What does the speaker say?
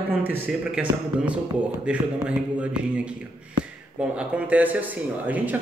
Acontecer para que essa mudança ocorra? Deixa eu dar uma reguladinha aqui, ó. Bom, acontece assim, ó, a gente